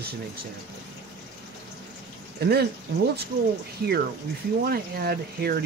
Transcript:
As an example. And then let's go here. If you want to add hair to